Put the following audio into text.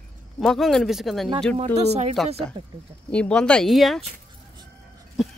ముఖం కనిపిస్తుంది కదా నీ జుట్టు తొక్క. నీ బొంద ఇయ్యా.